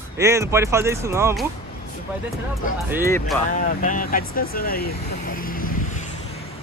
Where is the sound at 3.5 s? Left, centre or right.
Left.